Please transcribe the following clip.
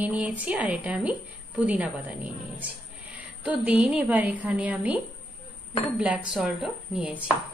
নিয়েছি, আর এটা আমি পুদিনা পাতা নিয়ে নিয়েছি। তো দেন এবার এখানে আমি একটু ব্ল্যাক সল্টও নিয়েছি।